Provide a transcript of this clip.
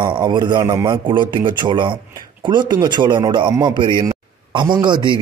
அவர் தான் நம்ம குலோத்துங்க சோழா. குலோத்துங்க சோழனோட அம்மா பேர் என்ன? அமங்காதேவி.